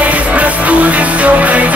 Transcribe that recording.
Из простуды все пройдет.